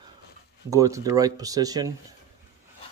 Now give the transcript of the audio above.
Go to the right position.